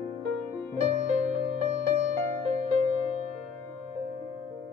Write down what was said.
(no speech)